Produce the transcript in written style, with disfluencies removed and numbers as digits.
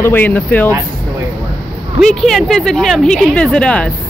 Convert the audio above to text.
The way in the fields. That's the way it works. We can't visit him, he can visit us.